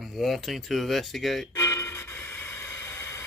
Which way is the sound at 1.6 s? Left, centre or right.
Left.